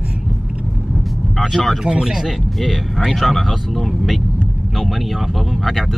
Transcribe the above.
I charge them 20 cents. Yeah, I ain't trying to hustle them, make no money off of them. I got this.